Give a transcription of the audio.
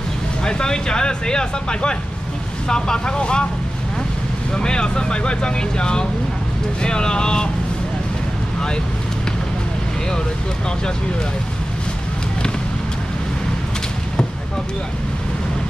来，章鱼脚还有谁要？300块，300汤花，有没有300块章鱼脚？没有了哦。来，没有了就倒下去了。来，来倒出来。